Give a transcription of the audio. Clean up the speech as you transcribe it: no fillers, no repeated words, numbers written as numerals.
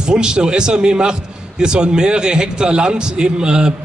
Wunsch der US-Armee macht. Hier sollen mehrere Hektar Land eben